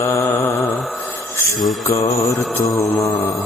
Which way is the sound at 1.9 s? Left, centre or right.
Left.